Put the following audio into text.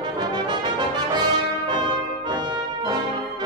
(no speech)